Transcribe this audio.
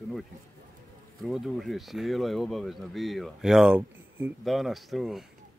Noći produže, sjelo je obavezno bilo. Ja. Danas to.